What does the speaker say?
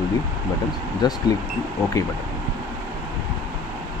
The buttons, just click the OK button.